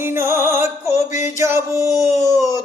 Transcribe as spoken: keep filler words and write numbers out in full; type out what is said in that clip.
না কবে যাব।